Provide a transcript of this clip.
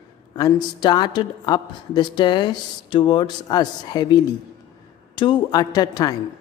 and started up the stairs towards us heavily, two at a time.